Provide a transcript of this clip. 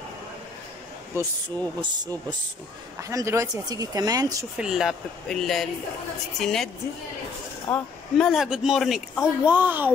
بصوا بصوا بصوا، أحلام دلوقتي هتيجي كمان تشوف التينات دي. مالها؟ Good morning. Wow.